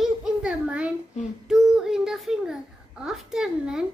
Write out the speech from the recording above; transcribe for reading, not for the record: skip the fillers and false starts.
In the mind, two in the finger. After nine.